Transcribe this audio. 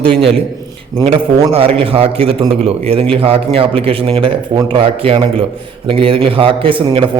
കഴിഞ്ഞാൽ നിങ്ങളുടെ ഫോൺ ആരെങ്കിലും ഹാക്ക് ചെയ്തിട്ടുണ്ടെങ്കിലോ, ഏതെങ്കിലും ഹാക്കിംഗ് ആപ്ലിക്കേഷൻ നിങ്ങളുടെ ഫോൺ ട്രാക്ക് ചെയ്യുകയാണെങ്കിലോ, അല്ലെങ്കിൽ ഏതെങ്കിലും ഹാക്കേഴ്സ് നിങ്ങളുടെ ഫോൺ